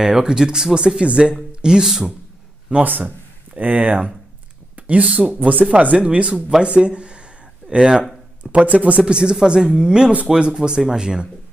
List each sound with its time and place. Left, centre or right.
0.0 s speech: centre
2.8 s speech: right
6.3 s speech: centre
6.7 s a sound: right
8.4 s speech: right
9.0 s speech: right